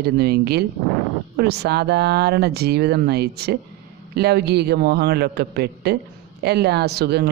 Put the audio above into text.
ായിരുന്നുവെങ്കിൽ ഒരു സാധാരണ ജീവിതം നയിച്ച് ലൗകിക മോഹങ്ങളിലൊക്കെ പെട്ട് എല്ലാ സുഖങ്ങളും.